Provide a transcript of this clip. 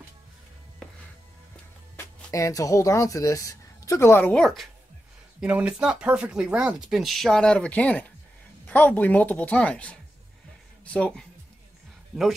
And to hold on to this, it took a lot of work. You know, and it's not perfectly round. It's been shot out of a cannon, probably multiple times. So, no.